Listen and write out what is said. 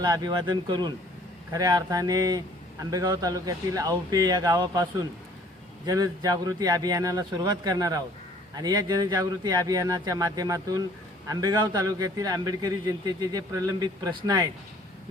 अभिवादन करून खऱ्या अर्थाने आंबेगाव तालुक्यातील आहुपे या गावापासून जनजागृती अभियानाला सुरुवात करणार आहोत आणि या जनजागृती अभियानाच्या माध्यमातून आंबेगाव तालुक्यातील आंबेडकरी जनतेचे जे प्रलंबित प्रश्न आहेत.